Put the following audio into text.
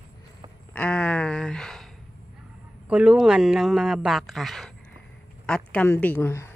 Kulungan ng mga baka at kambing.